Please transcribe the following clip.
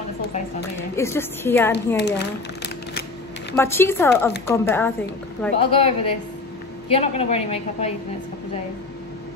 The full face done, do you? It's just here and here, yeah. My cheeks have gone better, I think. Like, but I'll go over this. You're not going to wear any makeup, are you, for the next couple of days?